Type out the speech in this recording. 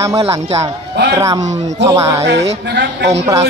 เมื่อหลังจากรำถวาย องค์ปรา